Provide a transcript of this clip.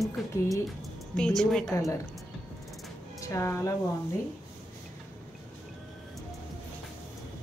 పింక్కి blue colour చాలా బాగుంది.